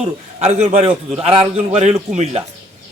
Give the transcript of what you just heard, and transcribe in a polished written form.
আরেকজনের বাড়ি অত দূর, আর আরেকজনের বাড়ি হলো কুমিল্লা।